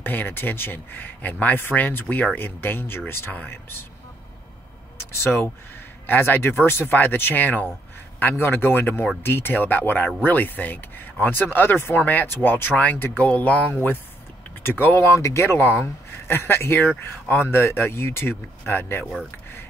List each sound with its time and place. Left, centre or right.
0.0 s speech: left
5.1 s speech: left
11.9 s speech: left
12.7 s speech: left
14.6 s speech: left
15.0 s speech: left